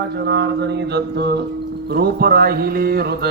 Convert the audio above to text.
जनार्दनी दत्त रूप राहिले हृदय.